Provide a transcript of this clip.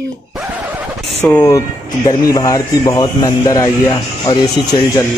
सो गर्मी बाहर थी बहुत, मैं अंदर आ गया और एसी चिल चल।